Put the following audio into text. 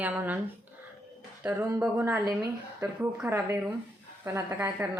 या म्हणून. तर रूम बघून आले मी, तर खूप खराब आहे रूम, पण आता काय करणार.